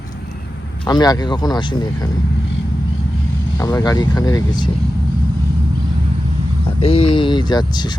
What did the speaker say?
আমি আগে কখনো আসিনি এখানে। আমরা গাড়ি এখানে রেখেছি। আর এই যাচ্ছে।